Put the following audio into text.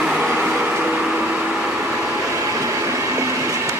(no speech)